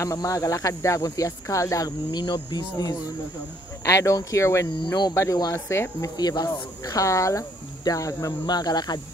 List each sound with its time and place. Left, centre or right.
0.0 s speech: left
2.0 s speech: left
3.8 s speech: left
6.1 s speech: left
8.5 s speech: left